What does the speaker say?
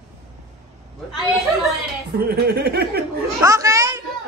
I know what it is. Okay.